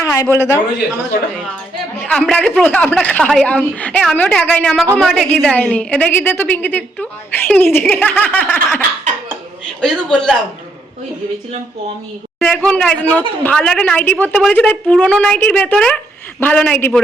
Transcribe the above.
High বলে দাও। আমরা আগে আমরা খাই। আমিও ঠেকাইনি, আমাকেও মা ঠেকিয়ে দেয়নি। এ দেখি দে তো পিঙ্কিতে একটু নিজেকে। ওই জন্য বললাম, ওই ভেবেছিলাম পমি। দেখুন গাইজ, ভালো একটা নাইটি পরতে বলেছি, তাই পুরোনো নাইটির ভেতরে ভালো নাইটি পরে।